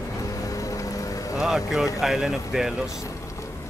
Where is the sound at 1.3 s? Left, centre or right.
Centre.